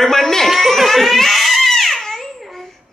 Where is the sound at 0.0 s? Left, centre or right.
Centre.